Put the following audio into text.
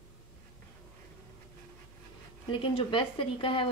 लेकिन जो बेस्ट तरीका है वो